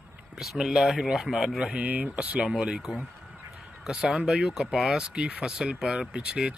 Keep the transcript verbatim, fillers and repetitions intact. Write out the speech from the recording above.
बिस्मिल्लाहिर्रहमानिर्रहीम। अस्सलाम वालेकुम। किसान भाइयों, कपास की फसल पर पिछले।